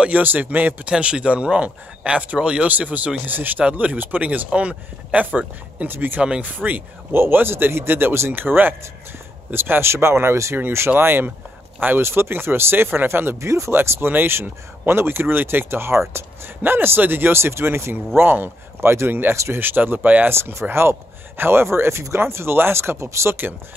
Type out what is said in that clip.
Yosef may have potentially done wrong. After all, Yosef was doing his hishtadlut. He was putting his own effort into becoming free. What was it that he did that was incorrect? This past Shabbat, when I was here in Yerushalayim, I was flipping through a sefer and I found a beautiful explanation, one that we could really take to heart. Not necessarily did Yosef do anything wrong by doing the extra hishtadlut, by asking for help. However, if you've gone through the last couple of psukim,